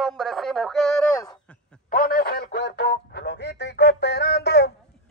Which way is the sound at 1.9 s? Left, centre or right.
Left.